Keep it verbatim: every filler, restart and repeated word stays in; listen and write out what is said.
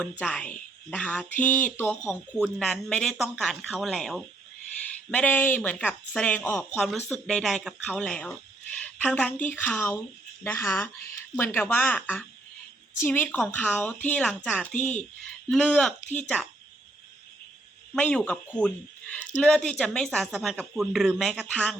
ใจนะคะที่ตัวของคุณนั้นไม่ได้ต้องการเขาแล้ว ไม่ได้เหมือนกับแสดงออกความรู้สึกใด ๆ กับเขาแล้ว ทั้งๆที่เขานะคะ เหมือนกับว่าอะชีวิตของเขาที่หลังจากที่เลือกที่จะไม่อยู่กับคุณ เลือกที่จะไม่สานสัมพันธ์กับคุณหรือแม้กระทั่ง